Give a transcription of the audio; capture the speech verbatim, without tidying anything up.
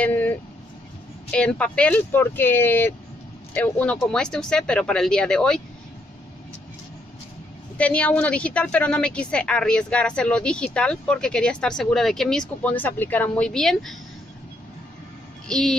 En, en papel, porque uno como este usé, pero para el día de hoy tenía uno digital, pero no me quise arriesgar a hacerlo digital porque quería estar segura de que mis cupones aplicaran muy bien. Y